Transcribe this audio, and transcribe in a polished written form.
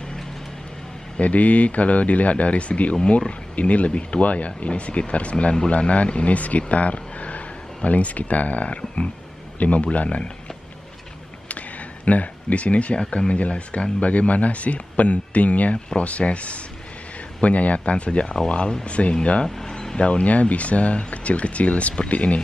Jadi kalau dilihat dari segi umur, ini lebih tua ya. Ini sekitar 9 bulanan, ini paling sekitar 5 bulanan. Nah, di sini saya akan menjelaskan bagaimana sih pentingnya proses penyayatan sejak awal sehingga daunnya bisa kecil-kecil seperti ini.